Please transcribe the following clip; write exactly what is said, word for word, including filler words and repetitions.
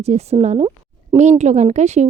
చేస్తున్నాను. మీ ఇంట్లో కనుక శివ.